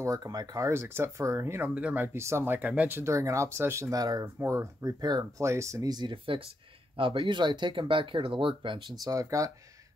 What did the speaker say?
Work on my cars, except for, you know, there might be some, like I mentioned during an op session, that are more repair in place and easy to fix. But usually I take them back here to the workbench. And so I've got